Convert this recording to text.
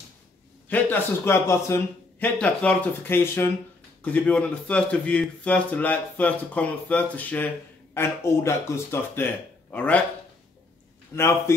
Hit that subscribe button, hit that bell notification, because you'll be one of the first to view, first to like, first to comment, first to share, and all that good stuff there. Alright? Now for